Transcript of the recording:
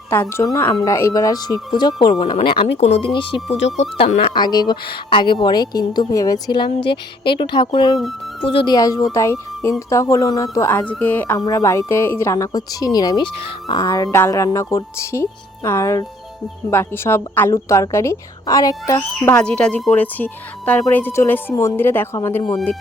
তার জন্য আমরা এবার আর শিব পুজো করবো না। মানে আমি কোনোদিনই শিব পুজো করতাম না আগে আগে পরে, কিন্তু ভেবেছিলাম যে একটু ঠাকুরের পুজো দিয়ে আসবো তাই, কিন্তু তা হলো না। তো আজকে আমরা বাড়িতে এই যে রান্না করছি নিরামিষ, আর ডাল রান্না করছি, আর বাকি সব আলুর তরকারি, আর একটা ভাজি টাজি করেছি। তারপরে এই যে চলে এসেছি মন্দিরে। দেখো আমাদের মন্দির।